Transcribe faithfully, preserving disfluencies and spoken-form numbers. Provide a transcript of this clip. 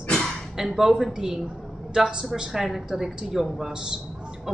En bovendien dacht ze waarschijnlijk dat ik te jong was.